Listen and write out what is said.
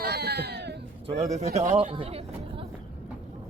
좋은 하루 되세요.